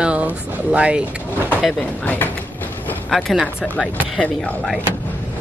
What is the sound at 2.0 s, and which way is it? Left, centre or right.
Speech, left.